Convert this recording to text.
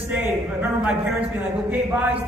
Day, I remember my parents being like, okay, bye.